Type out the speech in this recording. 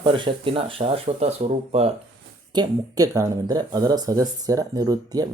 ಪರಿಷತ್ತಿನ ಶಾಶ್ವತ ಸ್ವರೂಪಕ್ಕೆ ಮುಖ್ಯ ಕಾರಣವೆಂದರೆ ಅದರ ಸದಸ್ಯರ ನಿವೃತ್ತಿಯ.